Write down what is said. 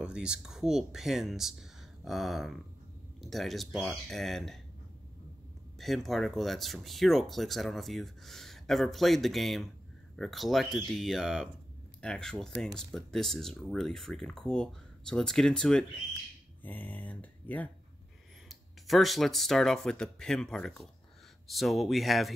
Of these cool pins that I just bought, and Pym Particle that's from HeroClix. I don't know if you've ever played the game or collected the actual things, but this is really freaking cool. So let's get into it. And yeah. First, let's start off with the Pym Particle. So what we have